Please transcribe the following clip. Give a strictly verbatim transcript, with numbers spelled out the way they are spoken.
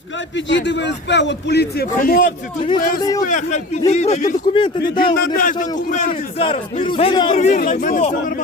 Хай підійде В С П, от поліція приїхала. Хлопці, тут В С П, хай підійде. Він просто документи не дав, вони Він надасть почали документи зараз. Ми Мене провірили, мене все нормально.